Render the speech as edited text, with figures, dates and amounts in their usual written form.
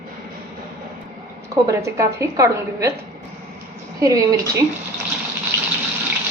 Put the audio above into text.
खोबऱ्याचे काप हे काढून घेऊयात. हिरवी मिरची.